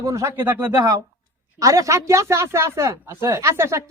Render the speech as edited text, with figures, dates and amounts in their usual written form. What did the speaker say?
কোন সাক্ষী থাকলে দেখাও। আরে সাক্ষী আছে, আছে, আছে। আছে? আছে সাক্ষী।